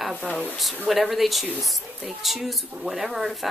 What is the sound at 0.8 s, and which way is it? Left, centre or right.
Speech, centre.